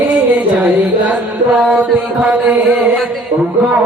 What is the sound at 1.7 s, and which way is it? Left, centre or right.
Mantra, centre.